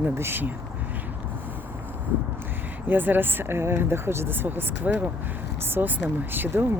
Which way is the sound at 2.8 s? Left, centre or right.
Right.